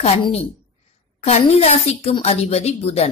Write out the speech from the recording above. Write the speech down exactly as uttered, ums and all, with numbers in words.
கன்னி. கன்னி ராசிக்கும் அதிபதி புதன்.